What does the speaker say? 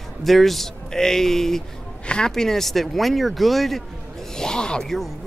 There's a happiness that when you're good, wow, you're